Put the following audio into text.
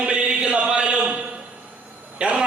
മുമ്പിലിരിക്കുന്ന പലരും.